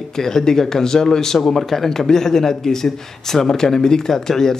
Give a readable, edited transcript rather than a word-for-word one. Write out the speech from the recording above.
Xidiga Cancelo isagu markaa dhanka bidixdan aad geysid, isla markaana midigta aad ka ciyaartid.